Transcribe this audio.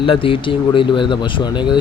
തീറ്റയും കൂടി വരുന്ന പശുവാണ്. ഏകദേശം.